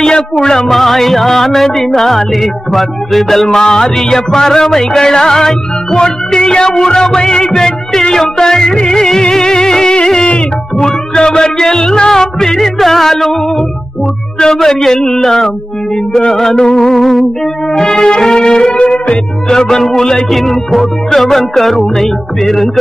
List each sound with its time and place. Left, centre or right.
0.0 s music: centre
3.4 s music: centre
14.4 s music: centre
16.9 s music: centre; by 19.1 s left
19.5 s music: centre